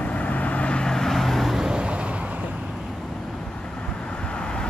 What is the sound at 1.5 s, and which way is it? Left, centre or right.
Vehicle, centre.